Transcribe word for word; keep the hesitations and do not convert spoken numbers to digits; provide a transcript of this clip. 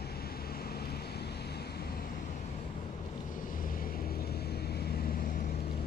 (no speech)